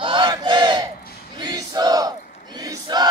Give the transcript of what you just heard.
Πάρτε πίσω.